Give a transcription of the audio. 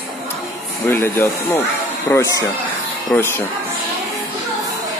Выглядят, ну, проще.